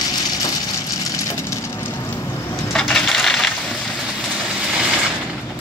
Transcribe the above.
(no speech)